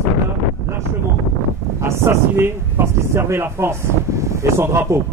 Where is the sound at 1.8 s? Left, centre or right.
Right.